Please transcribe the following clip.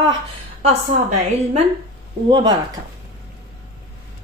أصاب علما وبركة.